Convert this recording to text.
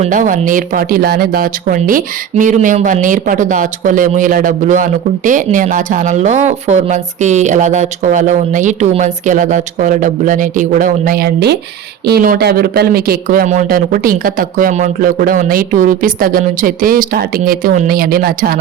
1 year పాటు ఇలానే దాచుకోండి. మీరు మేము 1 ఇయర్ పాటు దాచుకోలేము ఇలా డబ్బులు అనుకుంటే, నేను నా ఛానల్లో 4 మంత్స్కి ఎలా దాచుకోవాలో ఉన్నాయి, 2 మంత్స్కి ఎలా దాచుకోవాలో డబ్బులు అనేటివి కూడా ఉన్నాయండి. ఈ 150 రూపాయలు మీకు ఎక్కువ అమౌంట్ అనుకుంటే ఇంకా తక్కువ అమౌంట్లో కూడా ఉన్నాయి. 2 రూపీస్ దగ్గర నుంచి అయితే స్టార్టింగ్ అయితే ఉన్నాయండి నా ఛానల్.